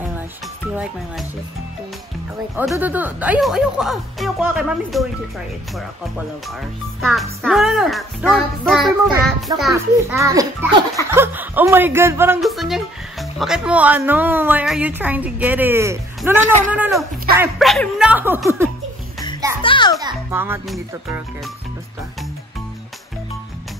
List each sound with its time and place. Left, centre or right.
2.5 s speech: centre
7.0 s a child's voice: centre
19.6 s music: centre
20.0 s a child's voice: centre